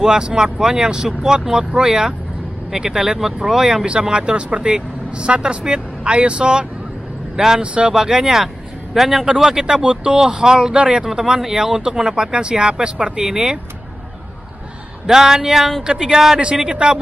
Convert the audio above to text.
Buah smartphone yang support mode pro ya. Ini kita lihat mode pro yang bisa mengatur seperti shutter speed, ISO, dan sebagainya. Dan yang kedua kita butuh holder ya teman-teman, yang untuk menempatkan si HP seperti ini. Dan yang ketiga di sini kita